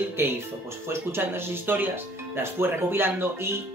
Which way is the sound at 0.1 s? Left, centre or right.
Right.